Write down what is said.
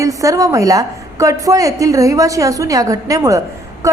सर्व महिला कटफळ येथील रहिवासी असून या घटनेमुळे.